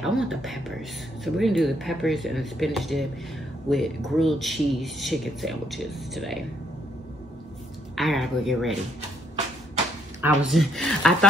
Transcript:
I want the peppers. So we're gonna do the peppers and the spinach dip with grilled cheese chicken sandwiches today. I gotta go get ready. I thought